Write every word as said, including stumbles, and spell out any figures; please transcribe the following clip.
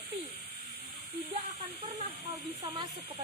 Tidak akan pernah kau bisa masuk ke.